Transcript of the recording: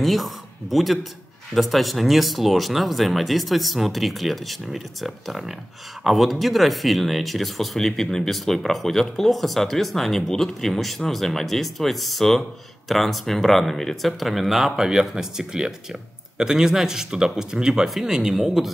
Них будет достаточно несложно взаимодействовать с внутриклеточными рецепторами. А вот гидрофильные через фосфолипидный бислой проходят плохо, соответственно, они будут преимущественно взаимодействовать с трансмембранными рецепторами на поверхности клетки. Это не значит, что, допустим, липофильные не могут